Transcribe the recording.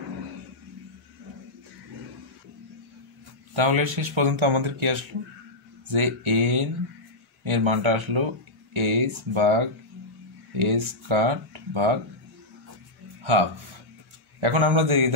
তাহলে শেষ পর্যন্ত আমাদের কি আসলো যে এন এর মানটা আসলো এইচ ভাগ এস কাট ভাগ হাফ। এখন আমরা যে